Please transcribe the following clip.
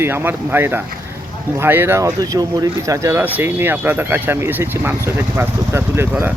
আমার ভাইয়েরা অথচ মুরব্বী চাচারা, সেই নিয়ে আপনাদের কাছে আমি এসেছি মানুষের কাছে বাস্তবটা তুলে ধরা।